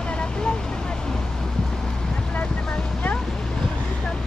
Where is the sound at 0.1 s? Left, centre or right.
Left.